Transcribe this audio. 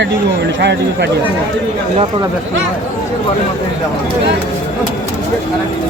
DB হবে, সাড়ে DB পাঠিয়ে।